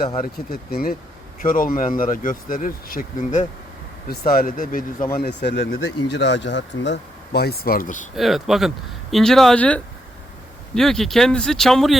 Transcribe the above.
Hareket ettiğini kör olmayanlara gösterir şeklinde Risale'de, Bediüzzaman eserlerinde de incir ağacı hakkında bahis vardır. Evet, bakın incir ağacı diyor ki kendisi çamur.